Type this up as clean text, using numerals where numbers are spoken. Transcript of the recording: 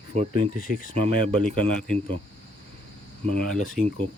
4:26, mamaya balikan natin to. Mga alas 5.